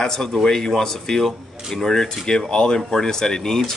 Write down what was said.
That's the way he wants to feel in order to give all the importance that it needs.